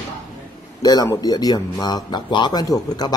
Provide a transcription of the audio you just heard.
Đây là một địa điểm mà đã quá quen thuộc với các bạn.